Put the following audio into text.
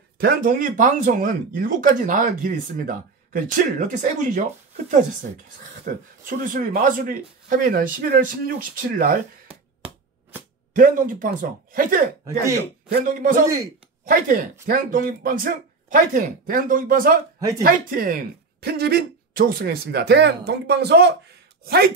대한독립방송은 7가지 나아갈 길이 있습니다. 7 이렇게 세븐이죠. 흩어졌어요. 이렇게 수리수리 마수리 하면은 11월 16, 17일 날 대한독립방송 화이팅! 화이팅! 대한독립방송 화이팅! 대한독립방송 화이팅! 대한독립방송 화이팅! 화이팅! 편집인 조국성이었습니다. 대한독립방송 화이팅!